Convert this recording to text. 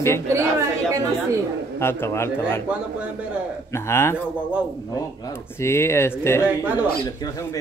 Suscriban y que nos sigan. Ah, cabal, cabal. ¿Cuándo pueden ver a Ajá. Guau? No, claro. Sí, Y les quiero hacer un